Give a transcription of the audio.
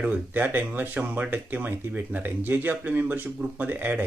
होईल त्या टाइमला 100% माहिती भेटणार आहे. जे जे आपल्या मेंबरशिप ग्रुपमध्ये ॲड आहे.